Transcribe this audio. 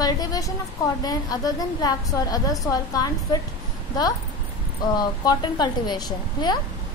Cultivation of cotton other than black soil, other soil can't fit the cotton cultivation. Clear?